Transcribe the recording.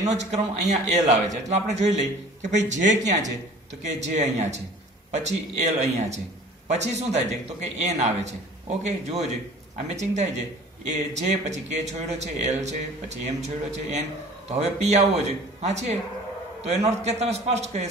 એનો જ ક્રમ અહીંયા એલ આવે છે. એટલે આપણે જોઈ લઈએ કે ભાઈ જે ક્યાં છે? તો કે જે અહીંયા છે, પછી એલ અહીંયા છે, પછી શું થાય છે? તો કે એન આવે છે. ઓકે, જુઓ જોઈએ, આ મેચિંગ થાય છે. એ જે પછી કે છોડ્યો છે, એલ છે, પછી એમ છોડ્યો છે, એન. તો હવે પી આવવો જોઈએ. હા, છે. તો એનો અર્થ કે તમે સ્પષ્ટ કહી.